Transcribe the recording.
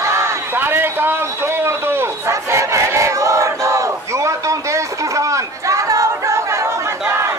सारे काम छोड़ दो, सबसे पहले वोट दो। युवा तुम देश किसान, जागो उठो करो मतदान।